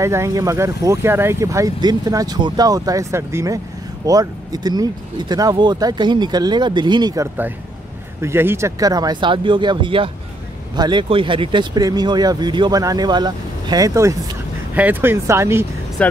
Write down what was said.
जाएंगे, मगर हो क्या रहा है कि भाई दिन इतना छोटा होता है सर्दी में और इतना वो होता है, कहीं निकलने का दिल ही नहीं करता है। तो यही चक्कर हमारे साथ भी हो गया भैया। भले कोई हेरिटेज प्रेमी हो या वीडियो बनाने वाला है तो इंसानी।